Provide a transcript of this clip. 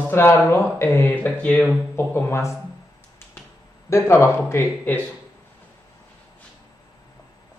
Mostrarlo requiere un poco más de trabajo que eso.